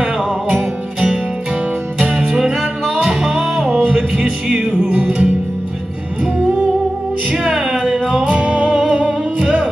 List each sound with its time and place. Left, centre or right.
3.0 s music: centre
7.4 s music: centre